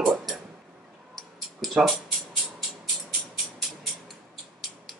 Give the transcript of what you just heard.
것 같아요. 그쵸?